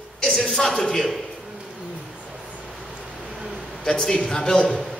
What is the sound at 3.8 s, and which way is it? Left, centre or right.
Speech, centre.